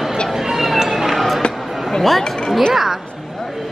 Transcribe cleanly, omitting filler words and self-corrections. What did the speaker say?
Yeah. What? Yeah.